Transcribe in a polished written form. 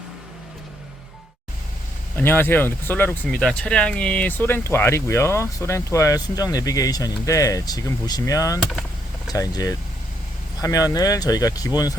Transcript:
안녕하세요. 영등포 솔라룩스입니다. 차량이 쏘렌토 R이고요. 쏘렌토 R 순정 내비게이션인데 지금 보시면 자, 이제 화면을 저희가 기본